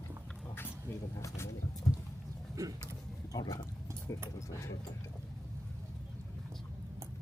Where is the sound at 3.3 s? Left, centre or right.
Left.